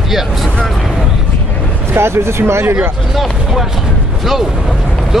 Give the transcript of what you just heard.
Yes. Cosby, does this remind you of your... That's enough questions. No.